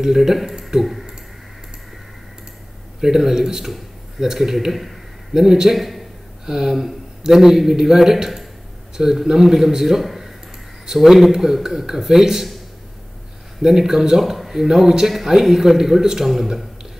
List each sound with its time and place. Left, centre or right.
0.0 s a man's voice: centre
0.6 s a sound: centre
3.0 s a man's voice: centre
5.8 s a man's voice: centre
6.4 s a man's voice: centre
10.0 s a sound: centre
10.9 s a man's voice: centre
13.6 s a man's voice: centre
14.3 s a man's voice: centre